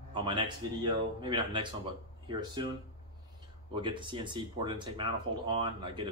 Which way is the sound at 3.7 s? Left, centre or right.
Centre.